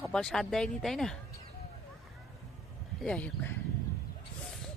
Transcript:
কপাল সাথ দেয়নি, তাই না? যাই হোক।